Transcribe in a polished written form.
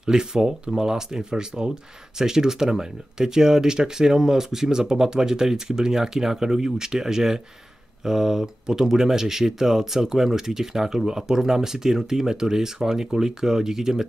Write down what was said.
LIFO, to má last in first out, se ještě dostaneme. Teď, když tak si jenom zkusíme zapamatovat, že tady vždycky byly nějaký nákladové účty a že potom budeme řešit celkové množství těch nákladů a porovnáme si ty jednotlivé metody, schválně kolik díky těm.